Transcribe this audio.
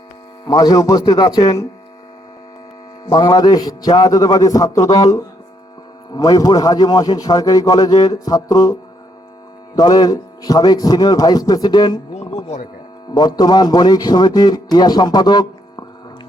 মাঝে উপস্থিত আছেন বাংলাদেশ জাতীয়তাবাদী ছাত্রদল মহিপুর হাজী মহসিন সরকারি কলেজের ছাত্র দলের সাবেক senior vice president, বর্তমান বণিক সমিতির ক্রীড়া সম্পাদক।